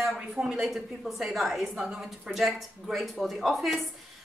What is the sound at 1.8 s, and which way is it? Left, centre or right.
Speech, centre.